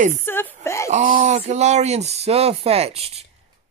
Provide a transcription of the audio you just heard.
Sirfetch'd. Oh, Galarian Sirfetch'd.